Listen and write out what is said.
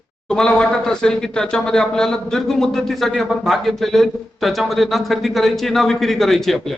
तुम्हाला वाटत असेल की त्याच्यामध्ये आपल्याला दीर्घ मुदतीसाठी आपण भाग घेतलेले आहेत, त्याच्यामध्ये ना खरेदी करायची ना विक्री करायची आपल्याला.